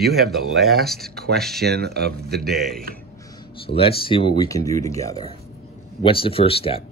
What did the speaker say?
You have the last question of the day. So let's see what we can do together. What's the first step?